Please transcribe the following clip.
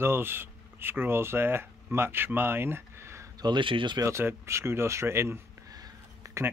Those screw holes there match mine, so I'll literally just be able to screw those straight in, connect.